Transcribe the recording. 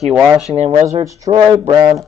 Washington Wizards, Troy Brown